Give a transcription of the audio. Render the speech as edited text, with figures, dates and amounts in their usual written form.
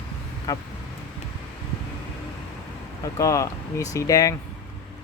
ครับ แล้วก็มีสีแดง